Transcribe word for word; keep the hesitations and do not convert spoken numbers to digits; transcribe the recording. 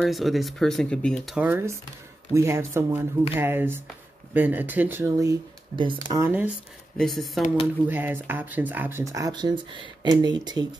Or this person could be a Taurus. We have someone who has been intentionally dishonest. This is someone who has options, options, options, and they take